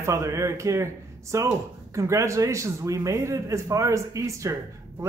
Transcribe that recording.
Father Eric here. So, congratulations, we made it as far as Easter.